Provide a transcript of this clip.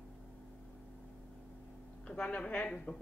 Because I never had this before.